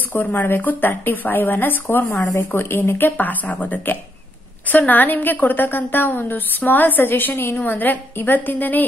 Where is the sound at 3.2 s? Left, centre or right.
Left.